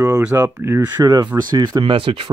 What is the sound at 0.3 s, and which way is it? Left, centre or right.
Speech, right.